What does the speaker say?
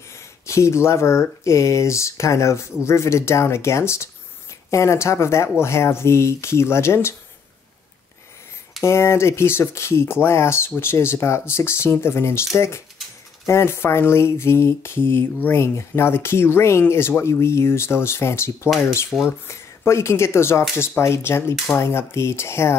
Key lever is kind of riveted down against. And on top of that, we'll have the key legend and a piece of key glass, which is about 1/16 of an inch thick. And finally, the key ring. Now, the key ring is what we use those fancy pliers for, but you can get those off just by gently prying up the tab.